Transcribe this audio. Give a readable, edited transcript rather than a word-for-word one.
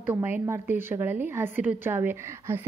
ಮತ್ತು ಮಯನ್ಮಾರ್ ದೇಶಗಳಲ್ಲಿ ಹಸಿರು ಚಾವೆ.